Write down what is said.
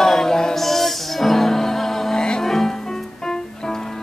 Θάλασσα.